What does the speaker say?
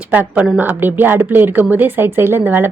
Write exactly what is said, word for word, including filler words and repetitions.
Back பண்ணணும். அப்படி அப்படியே அடுப்பில் இருக்கும் போதே சைட் சைடில் இந்த வேலை.